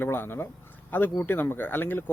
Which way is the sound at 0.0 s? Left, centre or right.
Left.